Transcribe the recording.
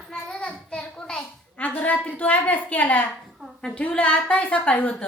माझं दप्तर कुठे आहे? अगं, रात्री तू अभ्यास केला आणि ठेवला, आताही सकाळी होतं.